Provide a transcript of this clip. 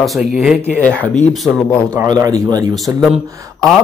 ये है कि ए हबीब सल्लल्लाहु तआला अलैहि वसल्लम, आप।